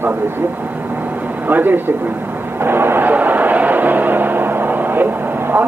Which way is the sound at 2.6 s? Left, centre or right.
Right.